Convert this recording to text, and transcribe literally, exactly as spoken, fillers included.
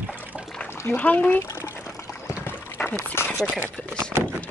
You hungry? Let's see, where can I put this?